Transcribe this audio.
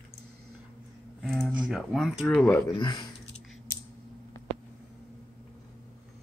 And we got 1 through 11.